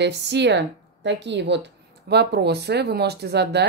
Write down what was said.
Все такие вот вопросы вы можете задать.